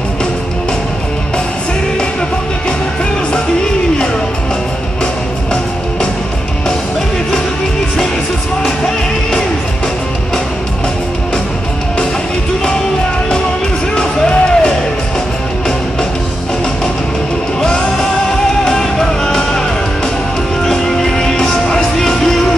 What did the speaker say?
Sitting in the public and it feels the beer. Maybe this is the tree suits my taste. I need to know where you are with your face. Bye bye. You didn't really spicy.